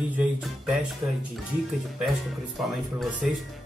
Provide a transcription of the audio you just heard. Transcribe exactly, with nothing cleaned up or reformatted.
Vídeo aí de pesca, de dica de pesca principalmente para vocês.